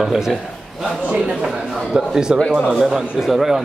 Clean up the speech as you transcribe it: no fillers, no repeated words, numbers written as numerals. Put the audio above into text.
That's it. It's the right one or left one? It's the right one.